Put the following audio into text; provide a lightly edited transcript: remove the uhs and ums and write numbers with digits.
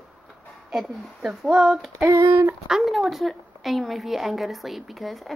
Edited the vlog, and I'm gonna watch a movie and go to sleep because I